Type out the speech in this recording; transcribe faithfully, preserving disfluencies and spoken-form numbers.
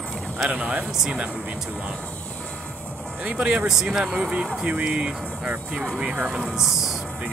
I don't know, I haven't seen that movie in too long. Anybody ever seen that movie, Pee Wee, or Pee Wee Herman's Big